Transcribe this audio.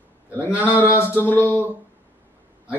తెలంగాణ రాష్ట్రంలో.